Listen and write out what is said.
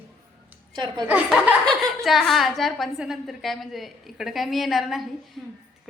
4-5 दिवस. 4-5 दिवसानंतर काय म्हणजे इकडं काय मी येणार नाही.